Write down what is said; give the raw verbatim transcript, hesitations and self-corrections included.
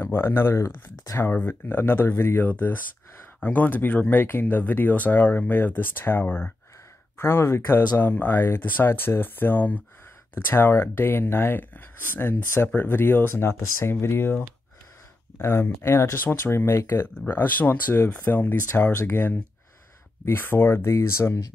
Another tower, another video of this. I'm going to be remaking the videos I already made of this tower. Probably because um I decided to film the tower at day and night in separate videos and not the same video. Um, and I just want to remake it. I just want to film these towers again before these um.